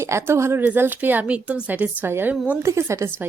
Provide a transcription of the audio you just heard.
এত ভালো রেজাল্ট পেয়ে আমি একদম স্যাটিসফাই, আমি মন থেকে স্যাটিসফাই।